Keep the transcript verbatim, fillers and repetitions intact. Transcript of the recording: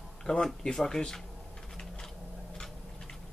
Come on, you fuckers.